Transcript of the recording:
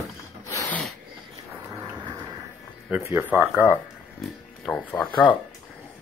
If you fuck up, don't fuck up.